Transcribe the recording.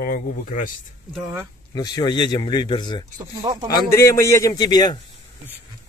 Мама губы красит. Да. Ну все, едем в Люберцы. Андрей, мы едем тебе.